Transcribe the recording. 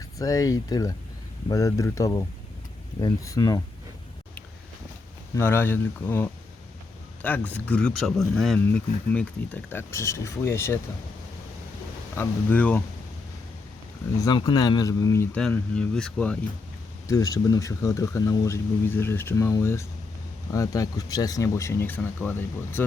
Chcę i tyle. Będę drutował. Więc no. Na razie tylko tak z grubsza walnąłem, myk, myk, myk i tak przeszlifuję się to. Aby było. Zamknąłem, żeby mi ten nie wyschła i tu jeszcze będę musiał chyba trochę nałożyć, bo widzę, że jeszcze mało jest. Ale tak już przesnie, bo się nie chce nakładać, bo co